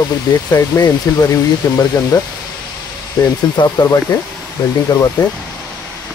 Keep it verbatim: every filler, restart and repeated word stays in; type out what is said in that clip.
Back side में एमसील भरी हुई है चैम्बर के अंदर, तो एमसील साफ़ करवा के वेल्डिंग करवाते हैं।